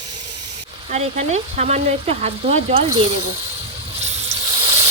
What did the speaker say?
আর এখানে সামান্য একটু হাত ধোয়া জল দিয়ে দেব।